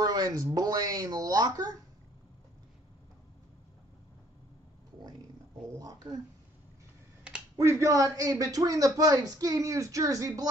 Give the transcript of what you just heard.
Bruins, Blaine Locker. Blaine Locker. We've got a Between the Pipes game used jersey.